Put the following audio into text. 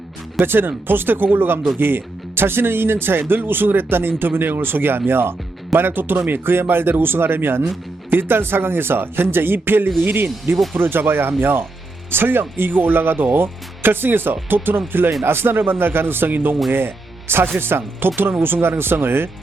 매체는 포스테코글루 감독이 자신은 2년차에 늘 우승을 했다는 인터뷰 내용을 소개하며 만약 토트넘이 그의 말대로 우승하려면 일단 4강에서 현재 EPL 리그 1위인 리버풀을 잡아야 하며 설령 이기고 올라가도 결승에서 토트넘 킬러인 아스날을 만날 가능성이 농후해 사실상 토트넘의 우승 가능성을